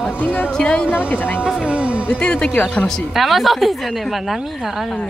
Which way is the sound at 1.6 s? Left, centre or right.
Right.